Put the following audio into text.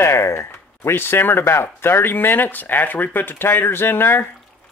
There. We simmered about 30 minutes after we put the taters in there.